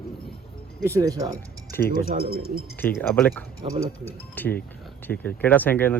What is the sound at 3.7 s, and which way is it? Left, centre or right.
Speech, centre.